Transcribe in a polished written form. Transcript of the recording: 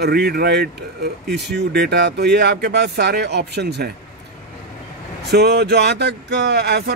Read write, issue data, तो ये आपके पास सारे ऑप्शंस हैं। सो जहाँ तक एज फार।